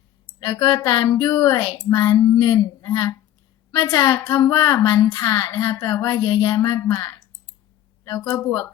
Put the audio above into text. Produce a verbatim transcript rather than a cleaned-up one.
แล้วก็ตามด้วย 많은 นะคะ มาจากคำว่า 많다 นะคะแปลว่าเยอะแยะมากมาย แล้วก็บวก